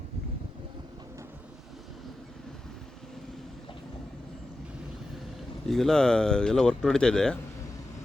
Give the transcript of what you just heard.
ಈಗೆಲ್ಲ ಎಲ್ಲ ವರ್ಕ್ ನಡೀತಾ ಇದೆ.